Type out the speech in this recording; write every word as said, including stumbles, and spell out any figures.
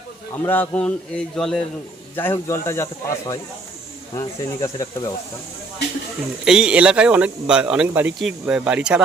আমরা এখন এই জলের, যাই হোক, জলটা যাতে পাস হয়, হ্যাঁ, সেই নিকাশের একটা ব্যবস্থা। এই এলাকায় অনেক বা- অনেক বাড়ি কি বাড়ি ছাড়া।